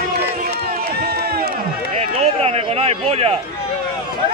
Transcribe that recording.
Ne dobra, nego najbolja.